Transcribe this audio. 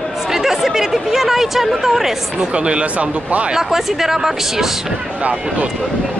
Spre deosebire de Viena, aici nu dau rest. Nu că noi lăsam după aia. La considerat bacșiș. Da, cu totul.